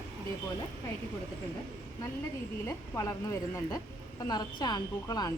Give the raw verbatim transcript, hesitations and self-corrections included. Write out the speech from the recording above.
ഇതേപോലെ കയറ്റി കൊടുത്തിട്ടുണ്ട്. നല്ല രീതിയിൽ വളർന്നു വരുന്നുണ്ട്. അപ്പം നിറച്ച ആൺപൂക്കളാണ്.